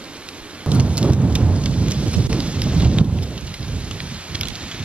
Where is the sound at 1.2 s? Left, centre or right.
Right.